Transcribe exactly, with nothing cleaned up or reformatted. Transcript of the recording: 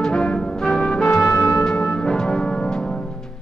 (no speech)